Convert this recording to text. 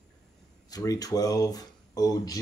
312 OG.